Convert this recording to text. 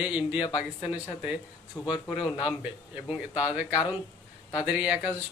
India পাকিস্তানের সাথে super ফোরেও নামবে এবং তাদের কারণ তাদের এই একাদশ।